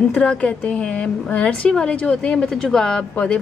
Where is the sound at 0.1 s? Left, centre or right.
Left.